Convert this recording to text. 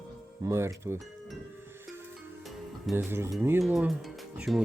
мертвих. Незрозуміло, чому.